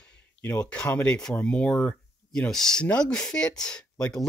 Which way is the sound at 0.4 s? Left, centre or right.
Centre.